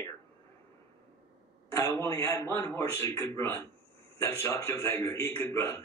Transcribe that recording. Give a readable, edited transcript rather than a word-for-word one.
I only had one horse that could run. That's Dr. Feger. He could run.